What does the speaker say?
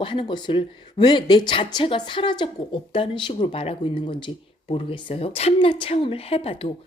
하는 것을 왜 내 자체가 사라졌고 없다는 식으로 말하고 있는 건지 모르겠어요. 참나 체험을 해봐도.